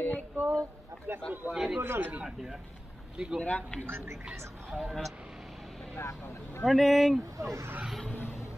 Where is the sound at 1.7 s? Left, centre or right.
Right.